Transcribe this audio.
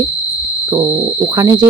তো ওখানে যে